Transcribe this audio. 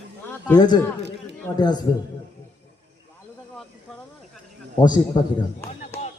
ঠিক আছে, মাঠে আসবে অসিত পাখিরা।